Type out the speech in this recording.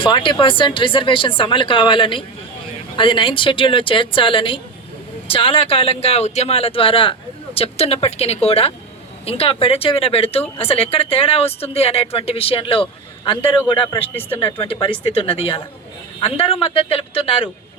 40% reservations అమలు కావాలని, అది 9th షెడ్యూల్లో చేర్చాలని చాలా కాలంగా ఉద్యమాల ద్వారా చెప్తున్నప్పటికీ కూడా ఇంకా పెడచెవిన పెడుతూ అసలు ఎక్కడ తేడా వస్తుంది అనేటువంటి విషయంలో అందరూ కూడా ప్రశ్నిస్తున్నటువంటి పరిస్థితి ఉన్నది. ఇవాళ అందరూ మద్దతు తెలుపుతున్నారు.